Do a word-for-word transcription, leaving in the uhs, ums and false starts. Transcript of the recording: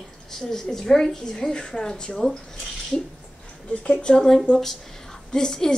This is, it's very, he's very fragile. He just kicked something, whoops. This is